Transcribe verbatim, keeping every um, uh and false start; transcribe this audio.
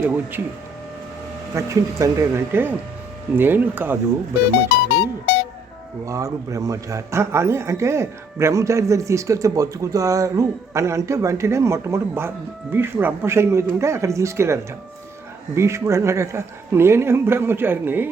వచ్చి రక్షించు తండ్రి అని అంటే, నేను కాదు బ్రహ్మచారి, వాడు బ్రహ్మచారి అని. అంటే బ్రహ్మచారి దగ్గర తీసుకెళ్తే బతుకుతారు అని అంటే వెంటనే మొట్టమొదటి భీష్ముడు అంపశయ్య మీద ఉంటే అక్కడ తీసుకెళ్ళారట. భీష్ముడు అన్నాడట, నేనేం బ్రహ్మచారిని.